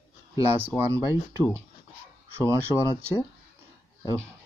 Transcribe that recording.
plus 1 by 2 সমান সমান হচ্ছে।